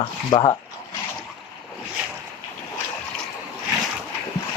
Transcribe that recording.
Baha.